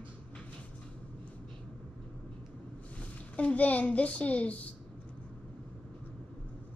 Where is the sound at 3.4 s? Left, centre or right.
Left.